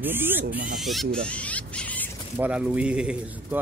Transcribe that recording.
Video mah tu dah. Baralu ye suko.